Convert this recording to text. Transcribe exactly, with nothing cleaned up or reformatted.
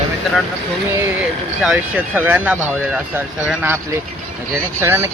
मित्रांनो, तुम्ही तुमच्या आयुष्यात सगळ्यांना भाव देत असाल, सगळ्यांना आपले म्हणजे नाही, सगळ्यांना.